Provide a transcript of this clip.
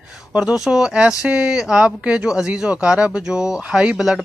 और दोस्तों, ऐसे आपके जो अजीज़ व अकारब जो हाई ब्लड